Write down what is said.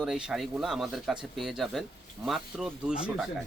এই শাড়িগুলো আমাদের কাছে পেয়ে যাবেন মাত্র 200 টাকায়।